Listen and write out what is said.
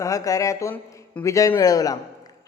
सहकार्यातून विजय मिळवला.